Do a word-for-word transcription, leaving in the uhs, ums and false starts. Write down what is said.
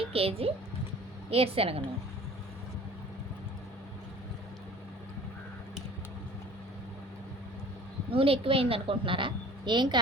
KG వేరుశనగ నూనె. నూనె ఎక్కువైంది అనుకుంటున్నారా? ఏం కాదు.